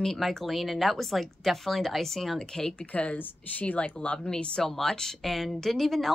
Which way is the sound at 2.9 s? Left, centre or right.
Left.